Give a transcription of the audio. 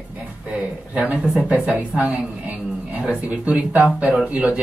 Realmente se especializan en recibir turistas, pero y los